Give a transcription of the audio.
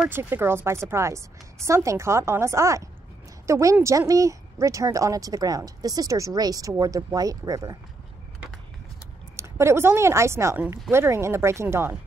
Took the girls by surprise. Something caught Anna's eye. The wind gently returned Anna to the ground. The sisters raced toward the white river. But it was only an ice mountain, glittering in the breaking dawn.